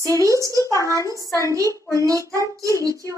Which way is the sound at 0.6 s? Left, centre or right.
Left.